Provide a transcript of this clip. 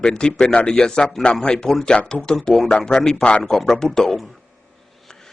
เป็นทิพย์เป็นอริยทรัพย์นำให้พ้นจากทุกข์ทั้งปวงดังพระนิพพานของพระพุทธองค์